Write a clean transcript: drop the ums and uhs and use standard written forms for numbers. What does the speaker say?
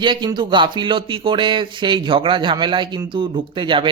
যে কিন্তু গাফিলতি করে সেই ঝগড়া ঝামেলায় কিন্তু ঢুকতে যাবে।